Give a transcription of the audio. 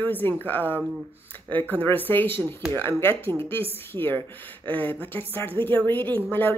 Conversation here. I'm getting this here, but let's start with your reading, my lovely.